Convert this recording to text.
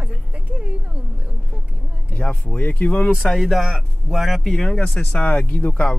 Mas ele tem que ir um pouquinho, né? Já foi. Aqui vamos sair da Guarapiranga, acessar Guido